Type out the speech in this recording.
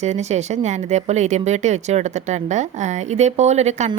അതിന് ശേഷം ഞാൻ ഇതേപോലെ ഇരുമ്പ് ചട്ടി വെച്ച് കൊടുത്തിട്ടുണ്ട്. ഇതേപോലൊരു കണ്ണ.